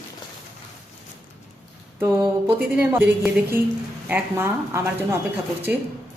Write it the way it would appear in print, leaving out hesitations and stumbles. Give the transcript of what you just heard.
তো প্রতিদিনের মধ্যে গিয়ে দেখি এক মা আমার জন্য অপেক্ষা করছে।